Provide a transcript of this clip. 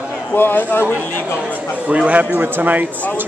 Well, were you happy with tonight's?